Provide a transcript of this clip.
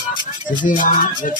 Sisira.